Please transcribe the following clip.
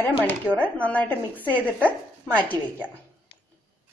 അരമണിക്കൂർ നന്നായിട്ട് മിക്സ് ചെയ്തിട്ട് മാറ്റി വയ്ക്കാം.